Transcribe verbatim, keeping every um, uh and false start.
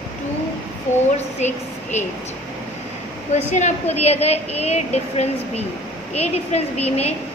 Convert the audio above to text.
Two four six eight. Question आपको दिया गया A difference B. A difference B में।